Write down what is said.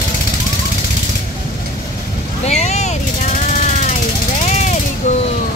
Very nice, very good.